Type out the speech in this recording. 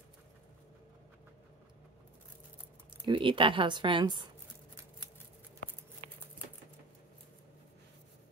You eat that house, friends.